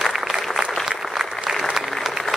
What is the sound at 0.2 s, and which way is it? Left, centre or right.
Applause, centre.